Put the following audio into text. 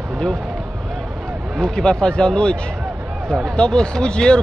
Entendeu? No que vai fazer à noite. Certo. Então o dinheiro.